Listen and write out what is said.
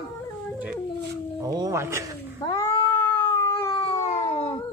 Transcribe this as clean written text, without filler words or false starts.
Oh my God.